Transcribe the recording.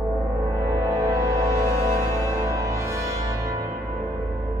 (no speech)